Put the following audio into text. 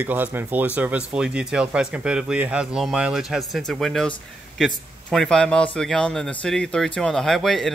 Vehicle has been fully serviced, fully detailed, priced competitively. It has low mileage, has tinted windows, gets 25 miles to the gallon in the city, 32 on the highway. It